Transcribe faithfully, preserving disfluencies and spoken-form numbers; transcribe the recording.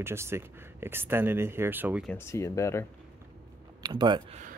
We just extended it here so we can see it better. But